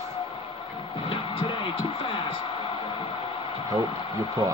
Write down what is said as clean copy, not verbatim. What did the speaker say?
Not today, too fast. Help your partner.